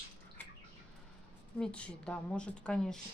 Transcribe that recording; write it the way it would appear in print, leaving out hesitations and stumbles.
Мечи, да, можуть, конечно.